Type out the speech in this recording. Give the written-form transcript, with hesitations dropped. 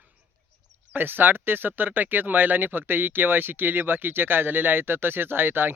60 ते 70%च महिलांनी फक्त eKYC केली, बाकीचे काय झालेले आहेत तर तसेच आहेत.